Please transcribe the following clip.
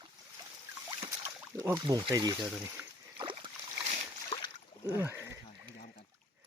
ผักบุ้งใส่ดีแท้ตัวนี้ มายามกัน